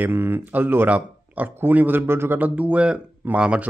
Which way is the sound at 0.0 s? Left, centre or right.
Right.